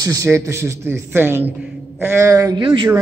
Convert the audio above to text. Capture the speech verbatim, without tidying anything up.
This is it. This is the thing. Uh, use your